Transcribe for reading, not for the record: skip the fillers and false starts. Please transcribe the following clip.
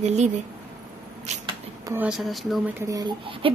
जल्दी दे। बहुत ज़्यादा स्लो मेथड यार ये।